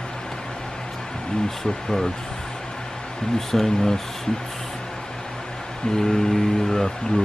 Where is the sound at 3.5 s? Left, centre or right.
Centre.